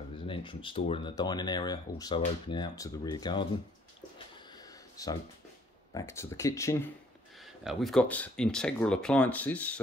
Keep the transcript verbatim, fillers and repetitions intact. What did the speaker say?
There's an entrance door in the dining area, also opening out to the rear garden. So back to the kitchen. Uh, we've got integral appliances.